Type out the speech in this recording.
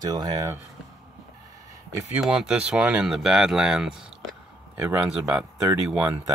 Still have. If you want this one in the Badlands, it runs about 31,000.